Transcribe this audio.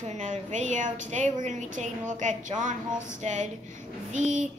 To another video. Today we're going to be taking a look at John Haulstead, the